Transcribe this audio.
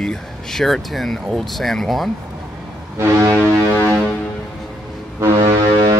Sheraton Old San Juan.